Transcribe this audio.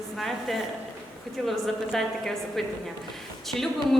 Знаєте, хотіла б запитати таке запитання. Чи любимо